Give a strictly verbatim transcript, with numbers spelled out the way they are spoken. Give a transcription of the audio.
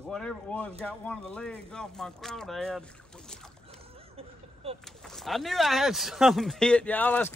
Whatever it was, got one of the legs off my crawdad. I knew I had some hit, y'all. Let's